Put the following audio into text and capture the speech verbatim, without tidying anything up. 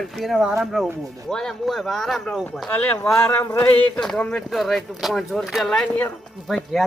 પેલા વારામ રહું હું. ઓય હું વારામ રહું પડે. અલે વારામ રહી કે ગમે તે રહી, તું પાંચસો રૂપિયા લાય ને યાર. તું ભાઈ ઘેર.